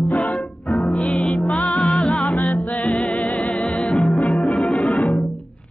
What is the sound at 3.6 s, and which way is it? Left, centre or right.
Music, left.